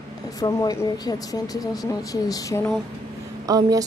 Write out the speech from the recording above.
From White Meerkats Fan 2019's channel. Yes.